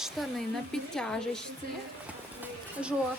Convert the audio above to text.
Штани на підтяжечці. Жовті.